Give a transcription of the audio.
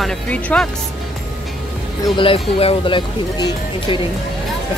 Kind of food trucks, where all the local people eat, including the